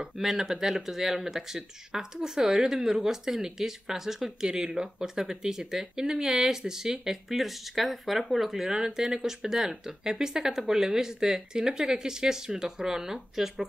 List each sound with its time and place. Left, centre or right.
0.2 s speech: centre